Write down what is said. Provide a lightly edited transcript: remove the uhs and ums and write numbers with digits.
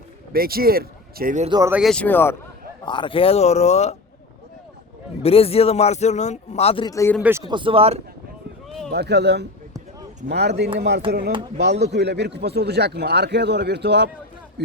Bekir çevirdi, orada geçmiyor. Arkaya doğru. Brezilyalı Marcelo'nun Madrid'le 25 kupası var. Bakalım Mardinli Marcelo'nun Ballıkuyu'yla bir kupası olacak mı? Arkaya doğru bir top.